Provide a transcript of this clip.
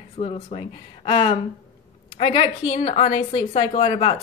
Little swing. I got Keaton on a sleep cycle at about